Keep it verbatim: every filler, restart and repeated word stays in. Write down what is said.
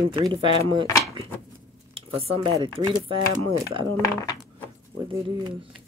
Three to five months. For somebody, three to five months. I don't know what that is.